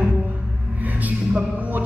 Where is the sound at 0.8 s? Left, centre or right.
Right.